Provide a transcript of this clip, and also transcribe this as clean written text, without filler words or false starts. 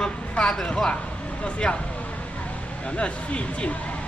不发的话，就是要有那蓄劲。